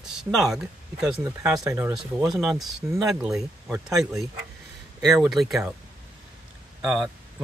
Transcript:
Snug, because in the past I noticed if it wasn't on snugly or tightly, air would leak out. When